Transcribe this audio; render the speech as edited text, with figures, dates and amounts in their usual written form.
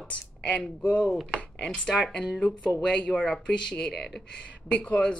And go and start and look for where you are appreciated, because